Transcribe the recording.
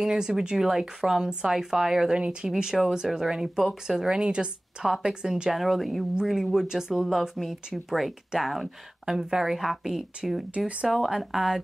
Would you like from sci-fi? Are there any TV shows? Are there any books? Are there any just topics in general that you really would just love me to break down? I'm very happy to do so and add.